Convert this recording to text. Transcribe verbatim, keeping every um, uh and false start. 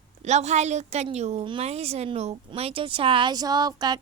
เราพายเรือกันอยู่ไหมสนุกไหมเจ้าชายชอบกา